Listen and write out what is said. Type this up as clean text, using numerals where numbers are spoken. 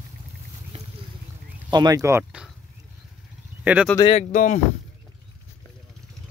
ও মাই god, এটা তো দেখি একদম।